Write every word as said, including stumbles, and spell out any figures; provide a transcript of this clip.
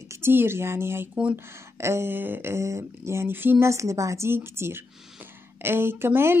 كتير، يعني هيكون آه، آه، يعني في نسل بعديه كتير. آه، كمان.